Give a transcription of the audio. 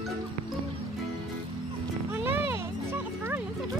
Oh no, the shirt is gone.